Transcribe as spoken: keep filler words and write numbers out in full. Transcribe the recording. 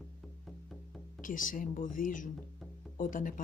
Και σε εμποδίζουν όταν